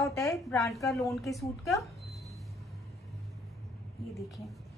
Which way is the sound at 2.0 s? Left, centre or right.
Centre.